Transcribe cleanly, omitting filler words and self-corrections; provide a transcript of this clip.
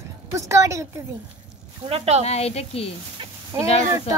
ফুচকা বাটি করতেছি। না, এটা কি?